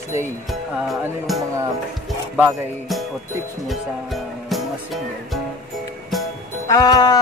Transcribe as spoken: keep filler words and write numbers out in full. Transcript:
Day, ah, ano yung mga bagay o tips mo sa mga single? Ah.